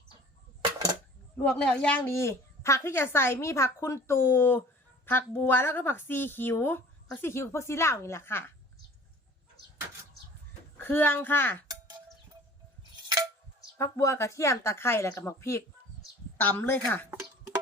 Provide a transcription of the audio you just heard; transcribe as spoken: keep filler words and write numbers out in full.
ลวกแล้วย่างดี ผักที่จะใส่มีผักคุณตู ผักบัวแล้วก็ผักซีขิว ผักซีขิวกับผักซีลาวนี่แหละค่ะ เครื่องค่ะ ผักบัวกระเทียมตะไคร้แล้วก็หมักพริก ตำเลยค่ะ